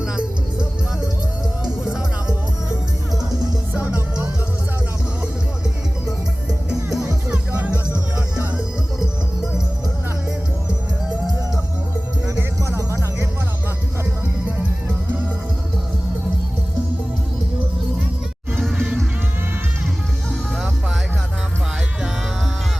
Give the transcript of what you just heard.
นะ มาดูผู้สาวนาโพ ผู้สาวนาโพ ผู้สาวนาโพ สุดยอดค่ะ สุดยอดค่ะ นะ นางเอกหมอลำมา นางเอกหมอลำมา นาฝายค่ะ นาฝายจ้า